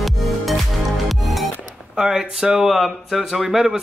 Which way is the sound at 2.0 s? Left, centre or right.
Centre.